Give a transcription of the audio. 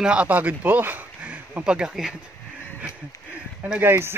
Nakakapagod po ang pag-akyat. Ano guys?